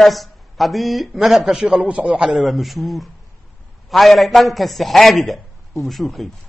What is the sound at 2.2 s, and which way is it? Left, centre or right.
Speech, centre.